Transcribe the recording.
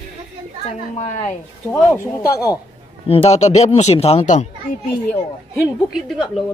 Changmai. Chu sung tang o. Da ta bek mu sim thang tang. Ipi o. Hin bukit ding ap lo.